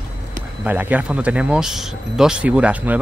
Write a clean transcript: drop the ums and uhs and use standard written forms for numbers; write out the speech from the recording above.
Vale, aquí al fondo tenemos dos figuras nuevas.